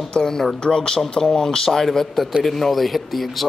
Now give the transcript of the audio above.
Something or drug something alongside of it that they didn't know they hit the exhaust.